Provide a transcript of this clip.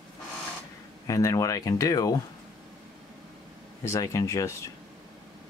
And then what I can do is I can just